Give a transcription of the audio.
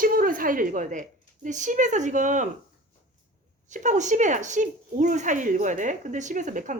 15를 사이를 읽어야 돼. 근데 10에서 지금 10하고 10에 15를 사이를 읽어야 돼. 근데 10에서 몇 칸?